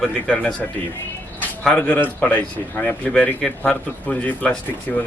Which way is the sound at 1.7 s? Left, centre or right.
Left.